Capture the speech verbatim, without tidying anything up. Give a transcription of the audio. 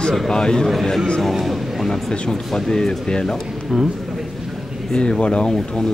Pareil, réalisé en, en impression trois D P L A. Mmh. Et voilà, on tourne.